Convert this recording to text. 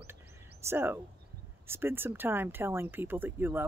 So, spend some time telling people that you love.